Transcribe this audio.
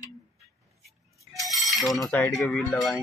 दोनों साइड के व्हील लगाएंगे।